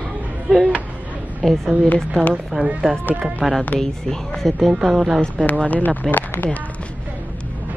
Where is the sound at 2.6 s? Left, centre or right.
Right.